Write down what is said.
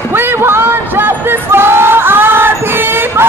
We want justice for our people.